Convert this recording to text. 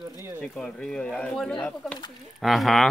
Sí, con el río ya. Ajá.